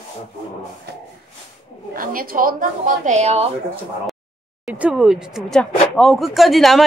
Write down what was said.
아니요, 저 혼자 가도 돼요. 유튜브죠? 끝까지 남아.